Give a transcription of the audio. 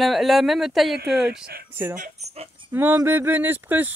La même taille que... Excellent. Mon bébé Nespresso.